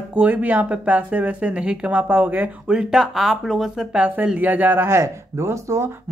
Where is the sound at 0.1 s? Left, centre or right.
Right.